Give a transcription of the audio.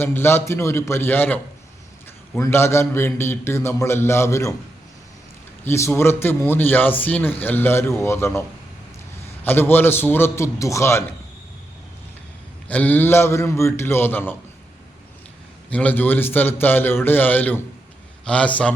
എല്ലാത്തിനും ഒരു പരിഹാരം ഉണ്ടാകാൻ വേണ്ടിയിട്ട് നമ്മളെല്ലാവരും ഈ സൂറത്ത് 3 യാസീൻ എല്ലാവരും ഓതണം. അതുപോലെ സൂറത്തു ദുഖാൻ എല്ലാവരും വീട്ടിൽ ഓതണം. നിങ്ങളെ ജോലി സ്ഥലത്തായാലും എവിടെയായാലും ആ.